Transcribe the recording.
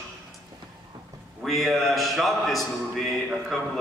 We shot this movie a couple